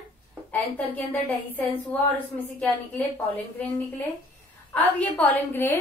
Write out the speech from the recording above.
Anther के अंदर dehiscence हुआ और उसमें से क्या निकले, पॉलन ग्रेन निकले। अब ये पॉलन ग्रेन